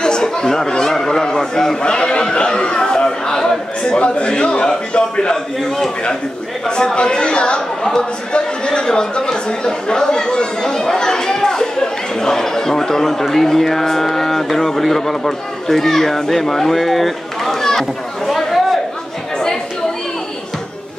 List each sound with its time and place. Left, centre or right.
0.0 s speech: centre
1.8 s a sound: left
4.0 s a man's voice: left
6.7 s speech: left; by 18.8 s centre
19.3 s chatter: centre